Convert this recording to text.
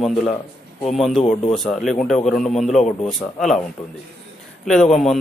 మందుల ఓ మందు ఓ డోసా, లేకుంటే ఒక 2 మందుల ఒక డోసా అలా ఉంటుంది. లేదా ఒక మందు.